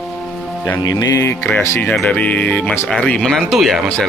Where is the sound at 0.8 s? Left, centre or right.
Left.